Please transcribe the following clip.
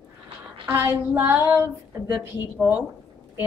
I love the people.